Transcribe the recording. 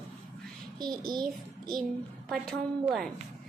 He is in Prathom 1.